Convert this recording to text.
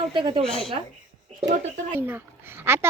होतंय का तेवढं आहे का छोटं तर? आता.